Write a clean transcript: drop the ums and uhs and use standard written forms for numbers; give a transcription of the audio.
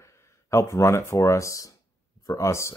Helped run it for us.